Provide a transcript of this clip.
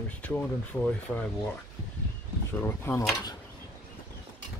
It's 245 watt solar panels.